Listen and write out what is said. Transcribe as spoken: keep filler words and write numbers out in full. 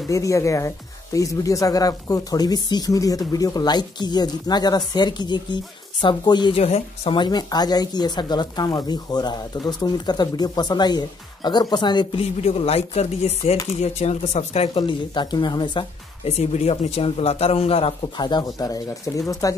दे दिया गया है। तो इस वीडियो से अगर आपको थोड़ी भी सीख मिली है तो वीडियो को लाइक कीजिए, जितना ज़्यादा शेयर कीजिए कि सबको ये जो है समझ में आ जाए कि ऐसा गलत काम अभी हो रहा है। तो दोस्तों उम्मीद करता हूँ वीडियो पसंद आई है। अगर पसंद आए प्लीज़ वीडियो को लाइक कर दीजिए, शेयर कीजिए और चैनल को सब्सक्राइब कर लीजिए, ताकि मैं हमेशा ऐसी वीडियो अपने चैनल पर लाता रहूँगा और आपको फायदा होता रहेगा। चलिए दोस्तों।